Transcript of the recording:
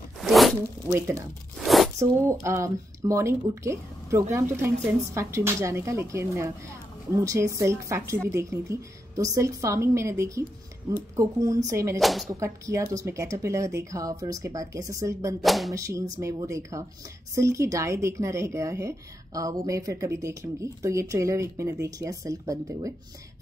Day 2 Vietnam. So morning उठ के programme तो था इंसेंस फैक्ट्री में जाने का, लेकिन मुझे सिल्क फैक्ट्री भी देखनी थी। तो सिल्क फार्मिंग मैंने देखी। कोकून से मैंने जब उसको कट किया तो उसमें कैटरपिलर देखा, फिर उसके बाद कैसे सिल्क बनता है मशीन्स में वो देखा। सिल्क की डाई देखना रह गया है, वो मैं फिर कभी देख लूँगी। तो ये ट्रेलर एक मैंने देख लिया सिल्क बनते हुए।